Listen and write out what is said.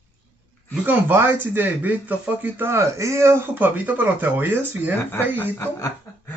We gonna vibe today, bitch. The fuck you thought? Ew, papito, pero te oyes bien feíto.